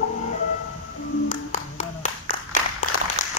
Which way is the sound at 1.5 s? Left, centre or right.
Left.